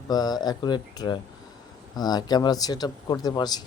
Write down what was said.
Accurate camera set up করতে পারছি।